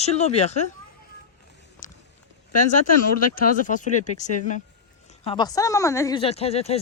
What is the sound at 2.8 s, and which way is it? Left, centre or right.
Speech, left.